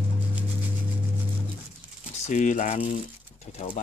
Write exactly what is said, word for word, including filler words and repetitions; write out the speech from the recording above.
ซื้อร้านแถวๆบ้าน